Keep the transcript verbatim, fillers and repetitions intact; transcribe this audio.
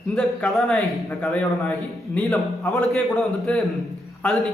இந்த கதாநாயகி, இந்த கதையோட நாயகி நீலம், அவளுக்கே கூட வந்துட்டு அது.